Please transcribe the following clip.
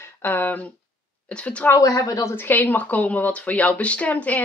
Het vertrouwen hebben dat hetgeen mag komen wat voor jou bestemd is.